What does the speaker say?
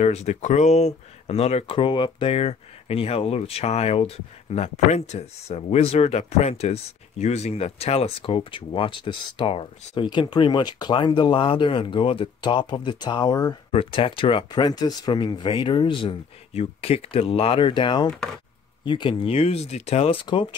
There's the crow, another crow up there, and you have a little child, an apprentice, a wizard apprentice, using the telescope to watch the stars. So you can pretty much climb the ladder and go at the top of the tower, protect your apprentice from invaders, and you kick the ladder down. You can use the telescope.